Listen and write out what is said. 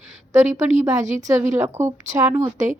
तरी पण ही भाजी चवीला खूप छान होते.